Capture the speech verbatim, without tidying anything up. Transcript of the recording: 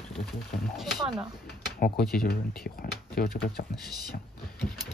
这个就是什么东西？换的。我估计就是人替换的，就这个长得是像。